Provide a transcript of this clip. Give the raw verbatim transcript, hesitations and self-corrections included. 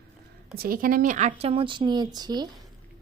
আচ্ছা, এখানে আমি আট চামচ নিয়েছি।